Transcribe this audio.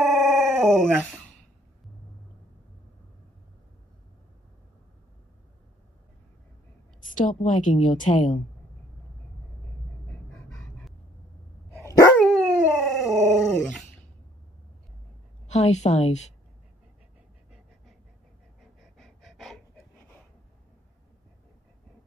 Stop wagging your tail. High five.